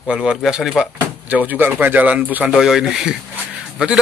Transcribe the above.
Wah, luar biasa nih Pak. Jauh juga rupanya jalan Bus Handoyo ini. Berarti